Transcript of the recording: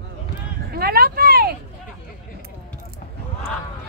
¡Venga, López!